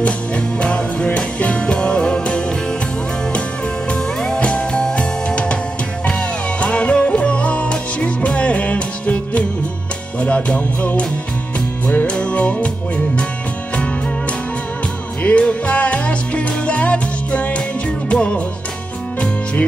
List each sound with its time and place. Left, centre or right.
0.6 s music: left
3.9 s music: centre
15.2 s music: left